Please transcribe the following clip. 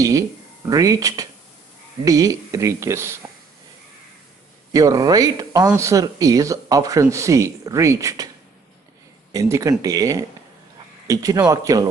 Reached, D reaches. Your right answer is option C, reached. ఎందుకంటే ఇచ్చిన వాక్యంలో